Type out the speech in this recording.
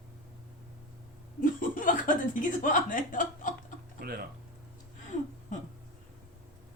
엄마 카드 되게 좋아하네요. 그래라.